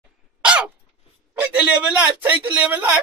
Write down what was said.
Oh! Take the living life, take the living life.